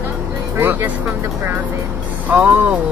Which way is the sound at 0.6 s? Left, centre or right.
Right.